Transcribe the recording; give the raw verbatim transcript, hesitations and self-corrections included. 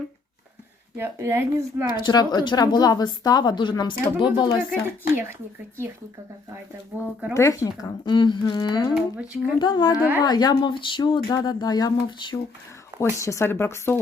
Я, я не знаю. что тут, Вчора, вчора була ну, тут- вистава, дуже нам Я думаю, тут сподобалося. Какая-то техника, техника какая-то. Была коробочка. Техніка? Угу. Коробочка. Ну давай, Да? давай. Я мовчу, да-да-да, я мовчу. Ось ще альбраксол.